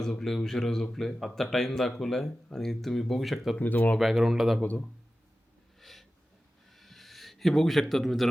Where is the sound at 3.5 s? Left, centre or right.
Left.